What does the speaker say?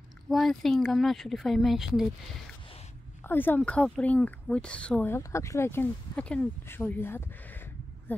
One thing, I'm not sure if I mentioned it, is I'm covering with soil. Actually, I can show you that.